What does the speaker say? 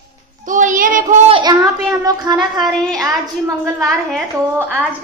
तो ये देखो यहाँ पे हम लोग खाना खा रहे हैं। आज मंगलवार है तो आज।